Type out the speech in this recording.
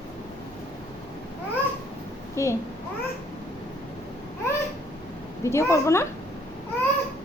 কি ভিডিও করবো না?